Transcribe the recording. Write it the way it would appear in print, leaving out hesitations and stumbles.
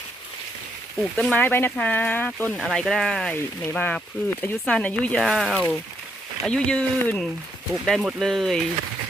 ปลูกต้นไม้ไปนะคะ ต้นอะไรก็ได้ ไม่ว่าพืชอายุสั้นอายุยาว อายุยืน ปลูกได้หมดเลย